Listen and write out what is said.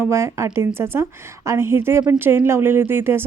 Bye 8 इंचाचा. आणि हे जे आपण चेन लावलेली होती इथे असं.